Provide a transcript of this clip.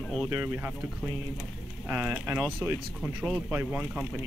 Odor we have to clean, and also it's controlled by one company.